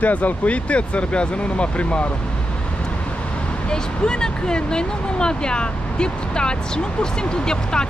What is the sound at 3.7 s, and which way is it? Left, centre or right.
Speech, left.